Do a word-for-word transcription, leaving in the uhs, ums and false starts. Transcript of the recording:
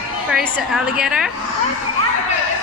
Where is the alligator?